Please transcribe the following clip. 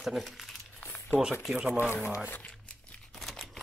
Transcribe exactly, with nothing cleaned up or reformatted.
Niin tuossakin on samanlainen.